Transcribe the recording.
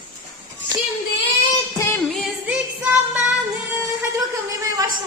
Şimdi temizlik zamanı. Hadi bakalım yemeğe başla.